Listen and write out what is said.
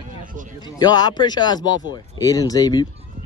Yo, I'm pretty sure that's ball 4. Aiden's debut.